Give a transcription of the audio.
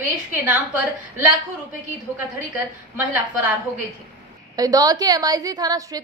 निवेश के नाम पर लाखों रुपए की धोखाधड़ी कर महिला फरार हो गई थी। इंदौर के एमआईजी थाना क्षेत्र।